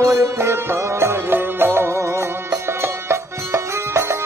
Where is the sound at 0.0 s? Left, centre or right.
Right.